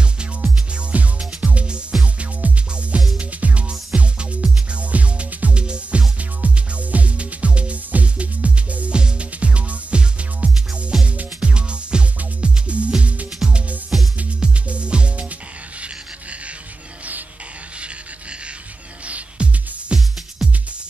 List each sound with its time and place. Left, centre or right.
0.9 s music: right
19.0 s music: right
20.4 s music: centre